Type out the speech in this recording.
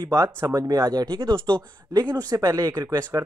बात समझ में आ जाए। ठीक है दोस्तों, लेकिन उससे पहले एक रिक्वेस्ट करता